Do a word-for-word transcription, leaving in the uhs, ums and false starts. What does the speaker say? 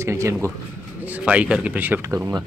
इसके नीचे उनको सफाई करके फिर शिफ्ट करूँगा।